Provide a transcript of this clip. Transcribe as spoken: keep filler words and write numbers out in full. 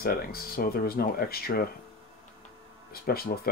Settings, so there was no extra special effects.